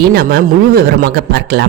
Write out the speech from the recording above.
நாம முழு விவரமாக பார்க்கலாம்.